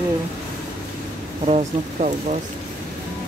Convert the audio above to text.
Разных колбас.